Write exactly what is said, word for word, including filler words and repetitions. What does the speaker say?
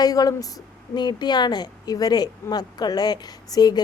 കൈകളും നീട്ടിയാണ് ഇവരെ മക്കളെ സ്വീകരിച്ചത്.